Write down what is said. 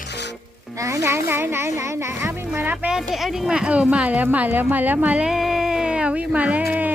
ไหนไหนไหนไหนไหนไหนเอาวิ่งมารับแม่ที่เอาวิ่งมาเออมาแล้วมาแล้วมาแล้วมาแล้ววิ่งมาแล้